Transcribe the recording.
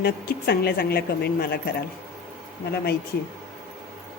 नक्कीच चांगल्या चांगल्या कमेंट मला कराल, मला माहिती आहे.